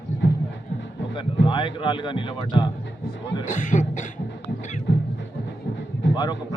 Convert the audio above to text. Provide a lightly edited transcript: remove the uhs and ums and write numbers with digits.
ఒక నాయకురాలుగా నిలబడ్డ సోదరి. వారు ఒక.